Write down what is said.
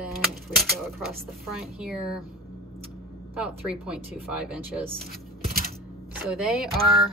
Then if we go across the front here, about 3.25 inches. So they are